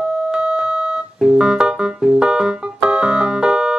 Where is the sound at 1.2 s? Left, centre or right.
Centre.